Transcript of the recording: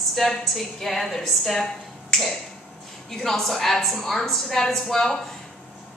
Step together, step, hip. You can also add some arms to that as well.